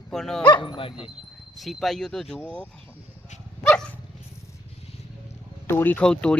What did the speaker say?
પણ સિપાહીઓ તો જુઓ, તોડી ખાવ તોડી.